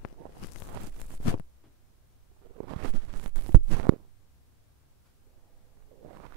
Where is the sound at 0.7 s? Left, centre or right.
Right.